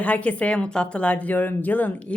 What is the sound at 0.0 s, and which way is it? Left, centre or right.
A woman's voice, left.